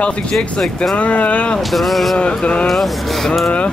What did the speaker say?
Celtic jigs, like.